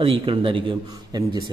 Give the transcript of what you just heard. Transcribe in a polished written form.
അത് ഈക്വൽ എന്തായിരിക്കും? mg.